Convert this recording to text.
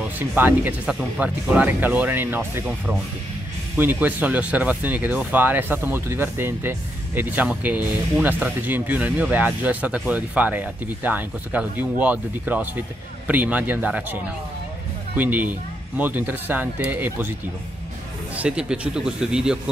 Simpatica, c'è stato un particolare calore nei nostri confronti. Quindi queste sono le osservazioni che devo fare, è stato molto divertente e diciamo che una strategia in più nel mio viaggio è stata quella di fare attività, in questo caso di un WOD di CrossFit, prima di andare a cena. Quindi molto interessante e positivo. Se ti è piaciuto questo video,